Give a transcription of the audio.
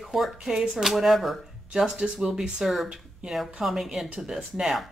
Court case or whatever, justice will be served, you know, coming into this. Now,